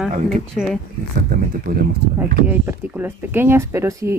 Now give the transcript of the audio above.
Leche. Exactamente podría mostrar. Aquí hay partículas pequeñas, pero si